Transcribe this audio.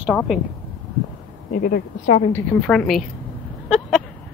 Stopping. Maybe they're stopping to confront me.